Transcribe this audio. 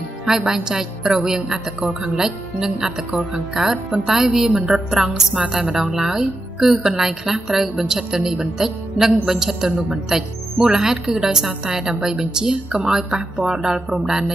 ហើយបែងចែករវាងអត្តកូលខាងលិចនិងអត្តកូលខាងកើត ប៉ុន្តែវាមិនរត់ត្រង់ស្មើតែម្ដងឡើយ គឺកន្លែងខ្លះត្រូវបញ្ឆិតទៅនេះបន្តិច និងបញ្ឆិតទៅនោះបន្តិច។ មូលហេតុគឺដោយសារតែដើម្បីបញ្ចៀសកុំឲ្យប៉ះពាល់ដល់ព្រំដែន។